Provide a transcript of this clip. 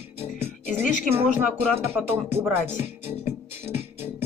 Излишки можно аккуратно потом убрать.